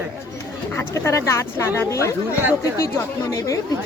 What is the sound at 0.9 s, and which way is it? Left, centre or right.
Speech, left.